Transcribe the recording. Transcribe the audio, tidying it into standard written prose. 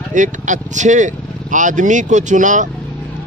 एक अच्छे आदमी को चुना।